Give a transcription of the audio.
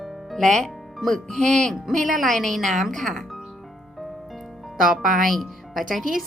และหมึกแห้งไม่ละลายในน้ำค่ะ ต่อไปปัจจัยที่